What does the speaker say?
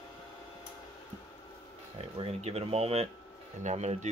All right, we're gonna give it a moment, and I'm gonna do